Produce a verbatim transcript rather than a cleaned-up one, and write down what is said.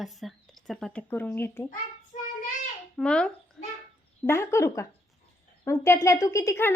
असा तर चपात्या करून घेते. मग दहा करू का? मग त्यातल्या तू किती खाणार?